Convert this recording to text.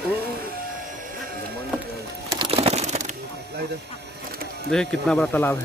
देखिए कितना बड़ा तालाब है।